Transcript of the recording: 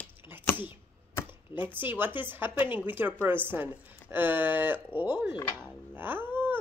Let's see. Let's see what is happening with your person. Oh la la.